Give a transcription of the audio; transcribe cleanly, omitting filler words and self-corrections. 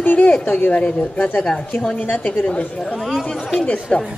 リレーと言われる技が基本になってくるんですが、このイージースピンですと。